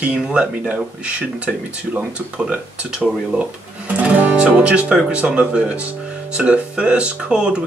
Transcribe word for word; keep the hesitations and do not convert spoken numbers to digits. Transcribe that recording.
Keen, let me know. It shouldn't take me too long to put a tutorial up. So we'll just focus on the verse. So the first chord we're